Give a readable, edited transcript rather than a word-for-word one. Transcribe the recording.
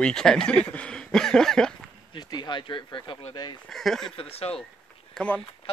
Weekend. Just dehydrate for a couple of days. Good for the soul. Come on.